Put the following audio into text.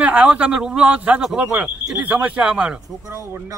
આવો, તમે રૂબરૂ આવો સાહેબ, ખબર પડે કેટલી સમસ્યા અમારે. છોકરાઓ વંડા.